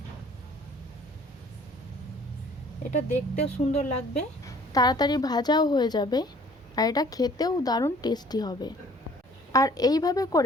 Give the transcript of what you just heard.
এটা দেখতেও সুন্দর লাগবে, তাড়াতাড়ি ভাজাও হয়ে যাবে, আর এটা খেতেও দারুণ টেস্টি হবে। আর এইভাবে করে।